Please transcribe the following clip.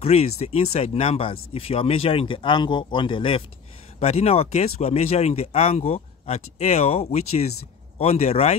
Degrees, the inside numbers, if you are measuring the angle on the left. But in our case, we are measuring the angle at L, which is on the right.